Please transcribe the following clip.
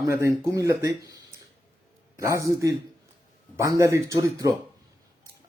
আপনারা দেখেন কুমিল্লাতে রাজনীতির বাঙালির চরিত্র।